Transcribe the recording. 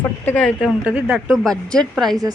పర్ఫెక్ట్గా అయితే ఉంటుంది. That budget prices.